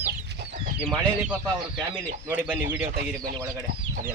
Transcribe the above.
ಈ ಮಳೆಯಲ್ಲಿ ಪಾಪ ಅವ್ರ ಫ್ಯಾಮಿಲಿ ನೋಡಿ. ಬನ್ನಿ, ವಿಡಿಯೋ ತೆಗೀರಿ, ಬನ್ನಿ ಒಳಗಡೆ.